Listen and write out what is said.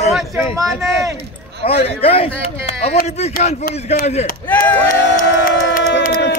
Want your money? All right, guys, I want a big hand for these guys here. Yeah!